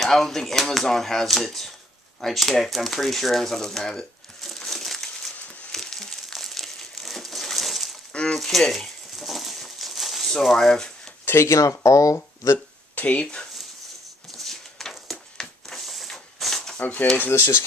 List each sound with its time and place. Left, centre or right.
0.0 s speech: centre
2.2 s a sound: centre
8.1 s a sound: centre
8.4 s bird: centre
11.2 s speech: left
11.6 s speech: left
12.9 s speech: left
14.3 s a sound: centre
16.8 s speech: left
17.2 s speech: left